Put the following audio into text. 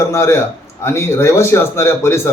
करणाऱ्या आणि रहिवासी असणाऱ्या परिसरात.